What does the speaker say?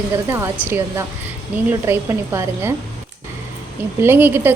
ஆச்சரியம்தான். நீங்களும் ட்ரை பண்ணி பாருங்கள். என் பிள்ளைங்க கிட்ட.